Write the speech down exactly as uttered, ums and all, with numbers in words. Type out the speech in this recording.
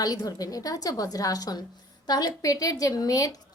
ধরবেন, এটা হচ্ছে বজ্রাসন। তাহলে পেটের যে মেদ।